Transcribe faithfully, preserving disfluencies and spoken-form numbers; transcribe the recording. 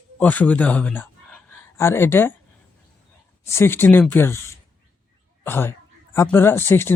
অসুবিধা হবে না। আর এটা সিক্সটিন এম্পিয়ার হয়, আপনারা সিক্সটিন।